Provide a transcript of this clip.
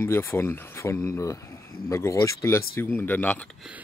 Wir von einer Geräuschbelästigung in der Nacht.